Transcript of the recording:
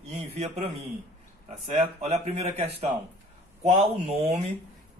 E envia para mim, tá certo? Olha a primeira questão. Qual o nome